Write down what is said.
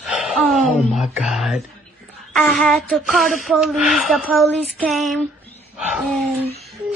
Oh my God. I had to call the police. The police came and.